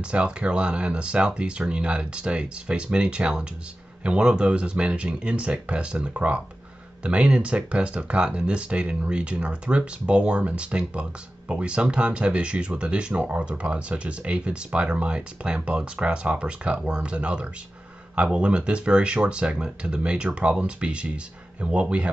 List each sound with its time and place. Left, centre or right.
0.0 s speech: right